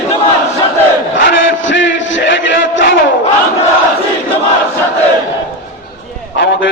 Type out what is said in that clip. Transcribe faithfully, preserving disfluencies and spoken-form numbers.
ধানের শীষ, এগিয়ে চলো। আমাদের।